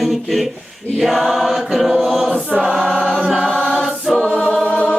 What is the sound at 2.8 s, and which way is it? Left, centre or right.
Choir, centre.